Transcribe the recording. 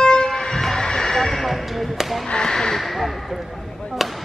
That's a possibility. Then Marshall.